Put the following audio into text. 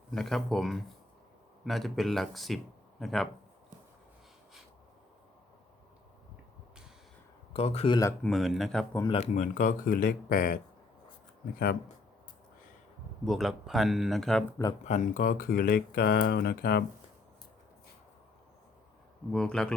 นะครับผม น่าจะเป็นหลัก10นะครับ ก็คือหลักหมื่นนะครับผมหลักหมื่นก็คือเลข8นะครับ บวกหลักพันนะครับ หลักพันก็คือเลข9นะครับ บวกหลัก